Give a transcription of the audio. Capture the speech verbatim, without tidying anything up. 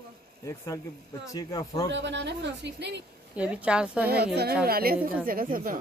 एक साल के बच्चे का फ्रॉक। ये भी चार सौ है, ये चार सौ है।